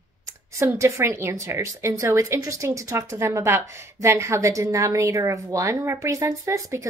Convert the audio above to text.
some different answers. And so it's interesting to talk to them about then how the denominator of 1 represents this, because